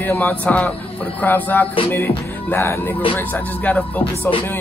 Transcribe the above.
My time for the crimes I committed. Now a nigga rich, I just gotta focus on millions.